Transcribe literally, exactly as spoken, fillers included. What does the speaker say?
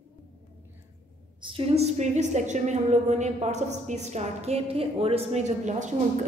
Students, previous lecture में हम लोगों ने parts of speech start किए थे और उसमें जब लास्ट में हम।